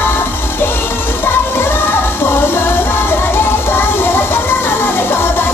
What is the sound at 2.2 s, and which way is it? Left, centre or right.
Music, left.